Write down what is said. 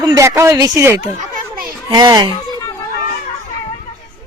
বেঁকা হয়ে বেশি যাইতো। হ্যাঁ।